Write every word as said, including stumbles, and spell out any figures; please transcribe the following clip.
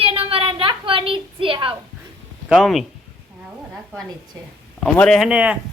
અમારા રાખવાની જ છે હાવ. કામી? હા હો, રાખવાની જ છે. અમારે હે ને.